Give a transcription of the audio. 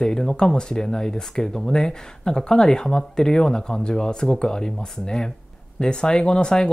ているのかもしれないですけれどもね、なんかかなりハマってるような感じはすごくありますね。で、最後の最後。